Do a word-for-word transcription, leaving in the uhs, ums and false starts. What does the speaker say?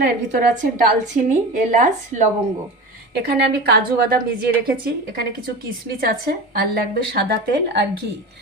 এর ভিতর আছে ডালচিনি, এলাচ, লবঙ্গ। এখানে আমি কাজু বাদাম ভিজিয়ে রেখেছি, এখানে কিছু কিশমিশ আছে, আর লাগবে সাদা তেল আর ঘি।